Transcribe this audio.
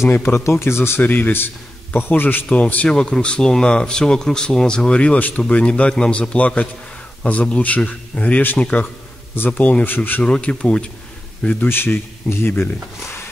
Протоки засорились. Похоже, что все вокруг словно сговорилось, чтобы не дать нам заплакать о заблудших грешниках, заполнивших широкий путь, ведущий к гибели.